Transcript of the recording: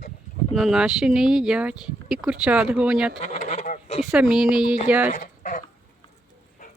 Но наші не їдять. І курчат гонять, і самі не їдять.